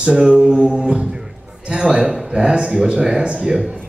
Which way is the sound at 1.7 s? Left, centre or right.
Centre.